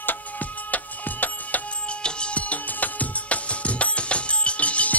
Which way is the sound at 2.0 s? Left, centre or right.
Left.